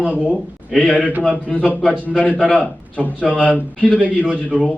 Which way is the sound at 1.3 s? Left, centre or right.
Left.